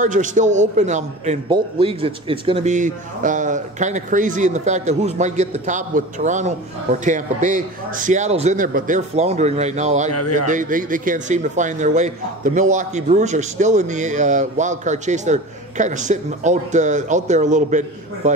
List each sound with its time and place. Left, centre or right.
0.0 s a man's voice: right
10.1 s speech: left
10.4 s a man's voice: right